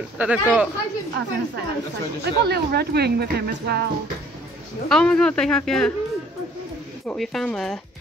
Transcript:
That they've got. I was going to say, they've got a little red wing with him as well. Oh my god, they have, yeah. What have you found there?